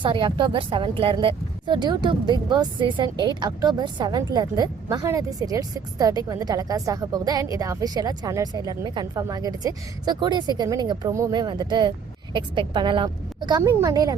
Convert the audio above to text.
Sorry, October 7த்லேருந்து. So due to Bigg Boss season 8 October 7த்லேருந்து Mahanadi serial 6:30க்கு வந்து telecast ஆக போகுது. And இது அஃபிஷியலாக சேனல் சைட்லேருந்துமே கன்ஃபார்ம் ஆகிடுச்சு. ஸோ கூடிய சீக்கிரமே நீங்கள் ப்ரோமோமே வந்துட்டு எக்ஸ்பெக்ட் பண்ணலாம். கம்மிங் மண்டேல.